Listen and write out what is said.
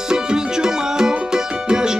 Em frente o mal e agir.